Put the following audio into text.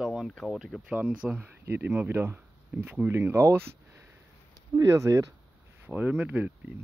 Dauernd krautige Pflanze, geht immer wieder im Frühling raus. Und wie ihr seht, voll mit Wildbienen.